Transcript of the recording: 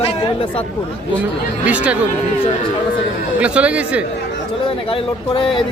কুমিল্লা চাঁদপুর। 20টা গরু ওগুলো চলে গেছে? চলে যায় না, গাড়ি লোড করে।